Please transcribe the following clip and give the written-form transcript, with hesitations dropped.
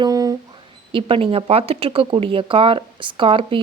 இப்போ நீங்கள் பார்த்துட்ருக்கக்கூடிய car Scorpio.